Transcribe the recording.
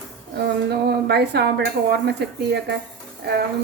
വയസ്സാകുമ്പോഴൊക്കെ ഓർമ്മശക്തിയൊക്കെ.